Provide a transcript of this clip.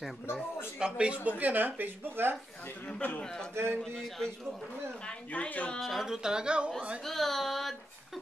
Siyempre. Pang Facebook yan ha, Facebook ha. YouTube. Pagka hindi Facebook, ano yan? Kain tayo. YouTube. Si Andrew talaga, oh. It's good.